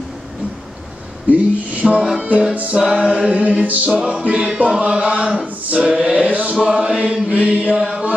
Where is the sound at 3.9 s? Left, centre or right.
Right.